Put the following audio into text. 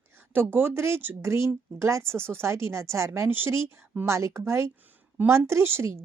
તો ગોદરેજ ગ્રીન ગ્લેડ્સ સોસાયટીના ચેરમેન શ્રી માલિકભાઈ, મંત્રી શ્રી.